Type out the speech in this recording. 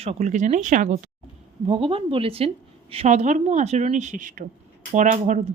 সকলকে জানাই স্বাগত। ভগবান বলেছেন, স্বধর্ম আচরণই শ্রেষ্ঠ, পরাধর্ম।